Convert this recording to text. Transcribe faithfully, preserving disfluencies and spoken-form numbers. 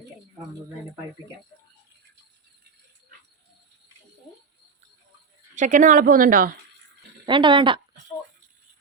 നമ്മളൊന്ന് പഴുപ്പിക്കാം. ചെക്കന് നാളെ പോകുന്നുണ്ടോ? വേണ്ട വേണ്ട.